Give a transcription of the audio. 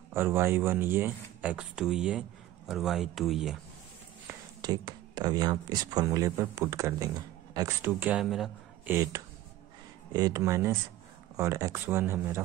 और y1 ये, x2 ये और y2 ये, ठीक। तो अब यहाँ इस फॉर्मूले पर पुट कर देंगे। x2 क्या है मेरा 8, 8 माइनस और x1 है मेरा।